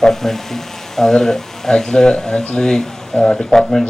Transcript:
డిపార్ట్మెంట్కి, other ancillary departments.